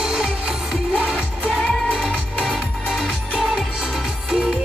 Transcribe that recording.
Megszülettem, keresd a szíved.